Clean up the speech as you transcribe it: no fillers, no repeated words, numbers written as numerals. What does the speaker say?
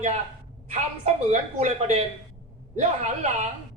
ไงทำเสมือนกูเลยประเด็น แล้วหันหลัง